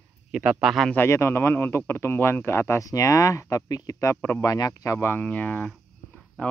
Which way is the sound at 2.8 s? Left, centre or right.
Left.